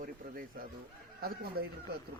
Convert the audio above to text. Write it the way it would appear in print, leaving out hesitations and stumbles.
ಪ್ರದೇಶ ಅದು. ಅದಕ್ಕೊಂದು 5 ರೂಪಾಯಿ 10 ರೂಪಾಯಿ.